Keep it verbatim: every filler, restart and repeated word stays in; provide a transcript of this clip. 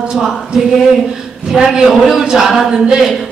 저 되게 대학이 어려울 줄 알았는데.